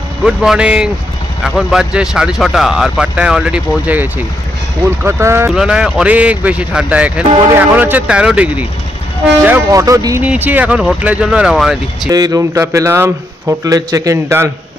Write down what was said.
Good morning, এখন বাজছে 6:30 আর পাটনায় already পৌঁছে গেছি। কলকাতার তুলনায় অনেক বেশি ঠান্ডা এখানে, বলি এখন হচ্ছে 13 ডিগ্রি। যাই হোক, অটো দিয়ে নিয়েছি, এখন হোটেলের জন্য রওনা দিচ্ছি। এই রুমটা পেলাম, হোটেলের check in done.